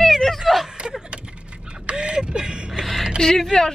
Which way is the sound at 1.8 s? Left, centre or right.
Right.